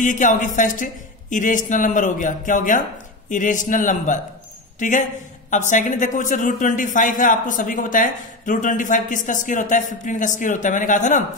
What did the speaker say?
ये क्या होगी, first irrational number हो गया। क्या हो गया, इरेशनल नंबर, ठीक है। अब सेकंड देखो बच्चों √25 है, आपको सभी को पता है √25 किसका स्क्वायर होता है, 15 का स्क्वायर होता है। मैंने कहा था ना।